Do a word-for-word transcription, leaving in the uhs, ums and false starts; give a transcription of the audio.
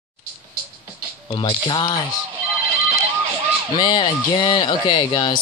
Oh my gosh. Man, again. Okay, guys.